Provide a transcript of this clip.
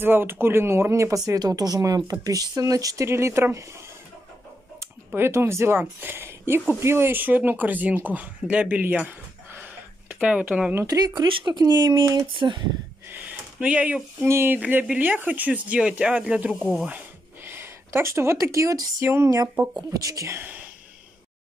Взяла вот такой Ленор, мне посоветовала тоже моя подписчица на 4 литра. Поэтому взяла. И купила еще одну корзинку для белья. Такая вот она внутри, крышка к ней имеется. Но я ее не для белья хочу сделать, а для другого. Так что вот такие вот все у меня покупочки.